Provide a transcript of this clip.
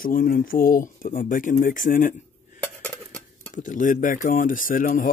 Aluminum foil, put my baking mix in it, put the lid back on to set it on the hot.